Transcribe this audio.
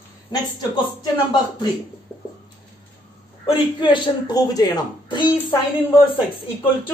Next question number 3. ഒരു equation prove ചെയ്യണം. 3 sine inverse x equal to.